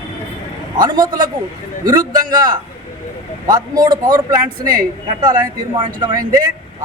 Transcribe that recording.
అనుమతులకు విరుద్ధంగా 13 పవర్ ప్లాంట్స్ని కట్టాలని తీర్మానించడం అయింది.